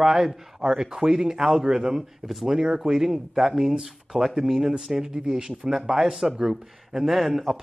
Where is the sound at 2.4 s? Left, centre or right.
Right.